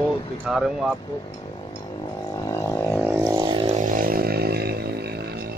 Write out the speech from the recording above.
दिखा रहा हूँ आपको।